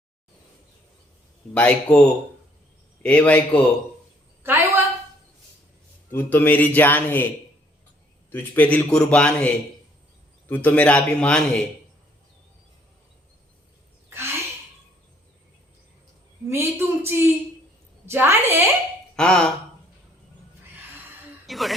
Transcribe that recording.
बायको, ए बायको. काय वा? तू तो मेरी जान है, तुझ पे दिल कुर्बान है, तू तो मेरा अभिमान है. काय? मी तुमची जान आहे? हाँ.